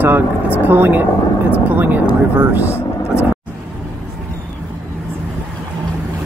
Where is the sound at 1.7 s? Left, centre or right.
Right.